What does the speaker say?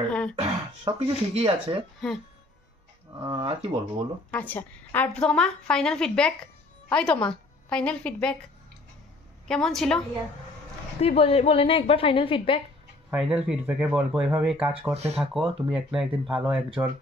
হ্যাঁ। সব কিছু ঠিকই আছে। হ্যাঁ। আর কি বলবো বলো? আচ্ছা, আর তোমা ফাইনাল ফিডব্যাক? ওই তোমা ফাইনাল ফিডব্যাক কেমন ছিল? তুই বলে বলে না একবার final feedback. Final ফিডব্যাকে বলবো, এভাবেই কাজ করতে থাকো, তুমি এক না একদিন ভালো একজন।